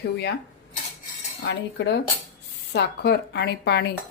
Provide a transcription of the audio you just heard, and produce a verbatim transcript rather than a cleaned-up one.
ठेवूया आणि इकडं साखर आणि पाणी.